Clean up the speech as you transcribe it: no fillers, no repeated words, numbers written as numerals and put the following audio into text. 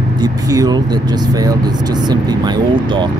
The appeal that just failed is just simply my old dock.